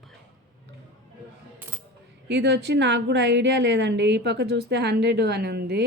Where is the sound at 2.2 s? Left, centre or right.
Right.